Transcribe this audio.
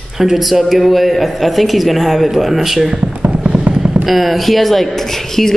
100 sub giveaway. I think he's gonna have it, but I'm not sure. He has like, he's